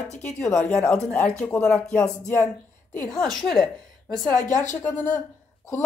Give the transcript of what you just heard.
Ediyorlar. Yani adını erkek olarak yaz diyen değil. Ha şöyle mesela gerçek adını